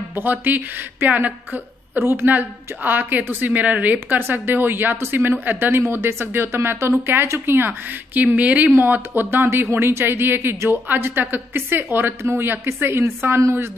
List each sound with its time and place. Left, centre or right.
0.1 s speech: right
2.0 s speech: right
8.2 s speech: right
8.7 s speech: right
12.2 s speech: right